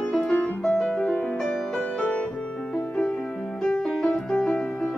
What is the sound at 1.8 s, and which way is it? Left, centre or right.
Music, centre.